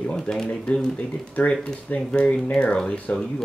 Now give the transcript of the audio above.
One thing they do, they did thread this thing very narrowly, so you